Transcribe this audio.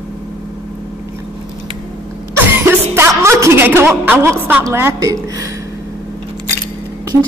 Stop looking. I won't stop laughing. Can you